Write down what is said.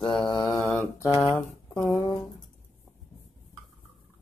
Da, da, da.